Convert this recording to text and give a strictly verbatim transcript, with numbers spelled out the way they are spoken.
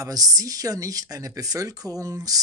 Aber sicher nicht eine Bevölkerungs-